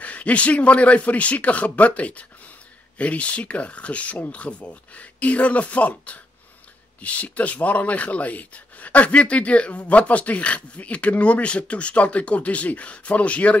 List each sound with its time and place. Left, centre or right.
0.0 s speech: left